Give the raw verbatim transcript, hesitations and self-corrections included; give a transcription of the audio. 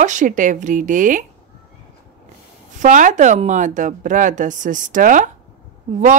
Wash it every day. Father, mother, brother, sister.